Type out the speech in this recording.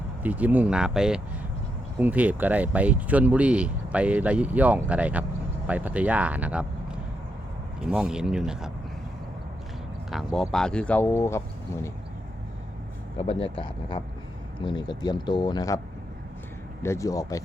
ที่จะมุ่งหน้าไป กรุงเทพก็ได้ไปชลบุรีไประยองก็ได้ครับ ไปพัทยานะครับ ที่มองเห็นอยู่นะครับ ข้างบ่อปลาคือเก่าครับมื้อนี้ ก็บรรยากาศนะครับ มื้อนี้ก็เตรียมโตวนะครับ เดี๋ยวจะออกไป